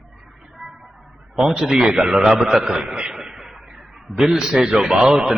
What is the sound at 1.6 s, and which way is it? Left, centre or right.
A man's voice, centre.